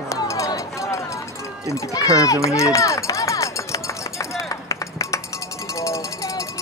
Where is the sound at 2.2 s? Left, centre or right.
Left.